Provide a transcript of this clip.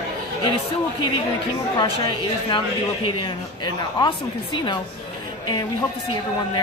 It is still located in the King of Prussia. It is now going to be located in an awesome casino, and we hope to see everyone there.